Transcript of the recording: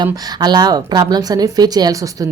అలా ప్రాబ్లమ్స్ అనేవి ఫేస్ చేయాల్సి వస్తుంది.